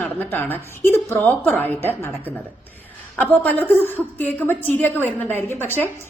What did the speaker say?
നടന്നിട്ടാണ് ഇത് പ്രോപ്പറായിട്ട് നടക്കുന്നത്. അപ്പോൾ പലർക്കും കേൾക്കുമ്പോൾ ചിരിയൊക്കെ വരുന്നുണ്ടായിരിക്കും. പക്ഷെ